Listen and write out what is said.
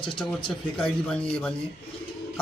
চেষ্টা করছে fake ID বানিয়ে বানিয়ে।